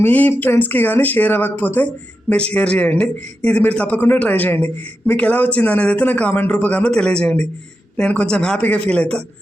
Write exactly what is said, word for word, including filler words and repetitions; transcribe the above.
మీ ఫ్రెండ్స్కి కానీ షేర్ అవ్వకపోతే మీరు షేర్ చేయండి. ఇది మీరు తప్పకుండా ట్రై చేయండి. మీకు ఎలా వచ్చింది అనేది అయితే నాకు కామెంట్ రూపకంలో తెలియజేయండి. నేను కొంచెం హ్యాపీగా ఫీల్ అవుతా.